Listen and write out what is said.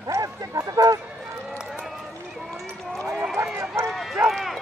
手振って加速。横に横に。